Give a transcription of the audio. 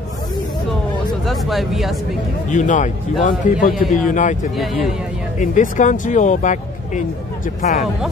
So that's why we are speaking. Unite. You want people to be united with you. In this country or back in Japan? So.